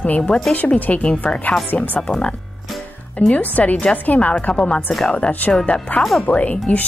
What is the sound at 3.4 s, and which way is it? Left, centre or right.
Speech, left.